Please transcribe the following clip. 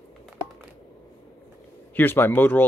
Here's my Motorola